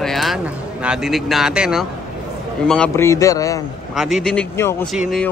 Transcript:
Ayan, nadinig natin, no? Yung mga breeder, ayan. Madidinig nyo kung sino yung